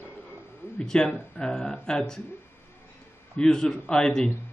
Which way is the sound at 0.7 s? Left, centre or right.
Centre.